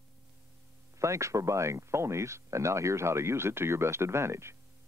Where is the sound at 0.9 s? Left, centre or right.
Right.